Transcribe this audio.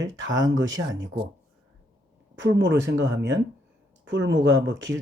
다한 것이 아니고 풀무로 생각하면 풀무가 뭐.